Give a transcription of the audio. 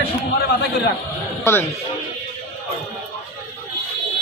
বলেন।